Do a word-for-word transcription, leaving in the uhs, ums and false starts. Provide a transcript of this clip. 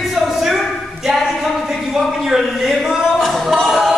So soon? Daddy come to pick you up in your limo?